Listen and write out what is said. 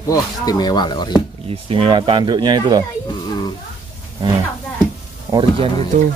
Wah, istimewa lah Orient. Istimewa tanduknya itu loh. Orient itu.